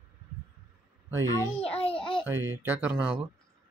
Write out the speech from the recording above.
अये अये, क्या करना अब?